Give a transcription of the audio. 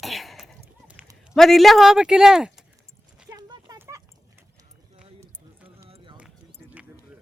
ಮತ್ತೆ ಇಲ್ಲೇ ಹೋಗ್ಬೇಕಿಲ್ಲ.